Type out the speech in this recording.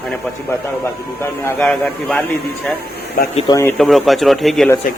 અને પછી બતાવો. બાકી દુકાન મેં આગળ આગળથી વાર લીધી છે. બાકી તો અહીં એટલો બધો કચરો થઈ ગયેલો છે.